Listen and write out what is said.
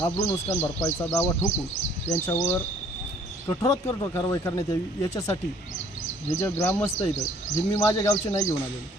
आबरू नुकसान भरपाईचा दावा ठोकून यांच्यावर कठोरात कठोर कारवाई करण्यात यावी. याच्यासाठी हे जे ग्रामस्थ आहेत, हे मी माझ्या गावचे नाही घेऊन आलेलो.